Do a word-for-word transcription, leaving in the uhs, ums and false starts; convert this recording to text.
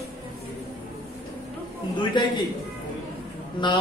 দুইটাই কি?